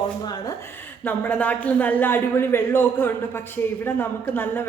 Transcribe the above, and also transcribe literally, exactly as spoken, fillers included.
ആണ്. നമ്മുടെ നാട്ടിൽ നല്ല അടിപൊളി വെള്ളമൊക്കെ ഉണ്ട്, പക്ഷേ ഇവിടെ നമുക്ക് നല്ല.